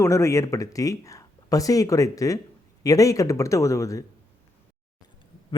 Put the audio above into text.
உணர்வை ஏற்படுத்தி பசியை குறைத்து எடையை கட்டுப்படுத்த உதவுது.